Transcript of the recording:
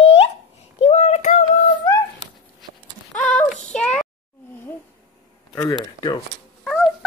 Do you want to come over? Oh, sure. Okay, go. Oh.